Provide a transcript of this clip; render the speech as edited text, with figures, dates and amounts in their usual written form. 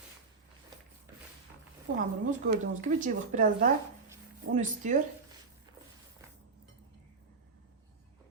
Bu hamurumuz gördüğünüz gibi cıvık. Biraz daha un istiyor.